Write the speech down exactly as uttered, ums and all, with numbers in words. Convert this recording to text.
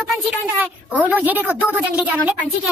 पंछी का अंडा है। ओ नो, ये देखो दो दो जंगली जानवरों ने पंछी के।